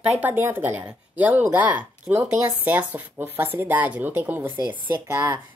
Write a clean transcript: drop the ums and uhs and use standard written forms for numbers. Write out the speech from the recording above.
Pra ir pra dentro, galera. E é um lugar que não tem acesso com facilidade, não tem como você secar.